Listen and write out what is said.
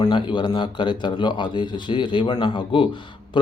ಇವರನ್ನು ಕರೆತರಲು ಆದೇಶಿಸಿ ರೇವಣ್ಣ ಹಾಗೂ.